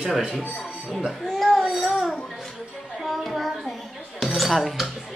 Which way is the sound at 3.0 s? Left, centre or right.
Centre.